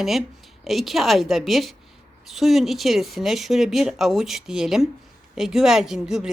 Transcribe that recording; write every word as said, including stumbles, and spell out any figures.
Yani iki ayda bir suyun içerisine şöyle bir avuç diyelim güvercin gübresi.